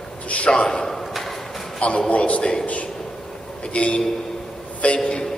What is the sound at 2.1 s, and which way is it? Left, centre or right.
Speech, left.